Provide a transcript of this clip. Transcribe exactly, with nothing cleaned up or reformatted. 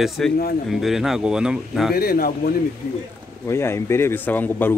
Ese imbere ntabwo ubona nta- Imbere ntabwo ubona imipira. Oya, imbere bisaba ngo baro.